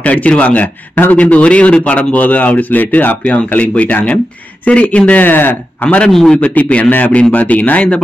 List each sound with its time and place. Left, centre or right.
0.0 s speech: left
2.1 s speech: left
5.2 s speech: left
6.1 s a man's voice: centre
6.4 s speech: left